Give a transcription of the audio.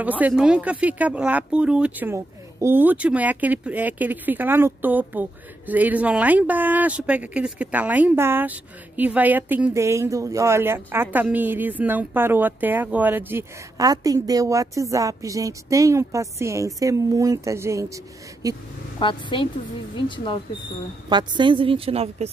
Você nunca fica lá por último. O último é aquele que fica lá no topo. Eles vão lá embaixo, pega aqueles que tá lá embaixo e vai atendendo. Olha, a Tamires não parou até agora de atender o WhatsApp, gente. Tenham paciência, é muita gente. E 429 pessoas. 429 pessoas.